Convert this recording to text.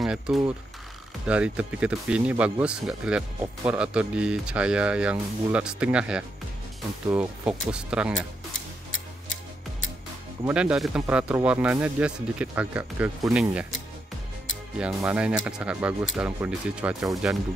Itu dari tepi ke tepi ini bagus, nggak terlihat over atau di cahaya yang bulat setengah ya untuk fokus terangnya. Kemudian dari temperatur warnanya dia sedikit agak ke kuning ya, yang mana ini akan sangat bagus dalam kondisi cuaca hujan.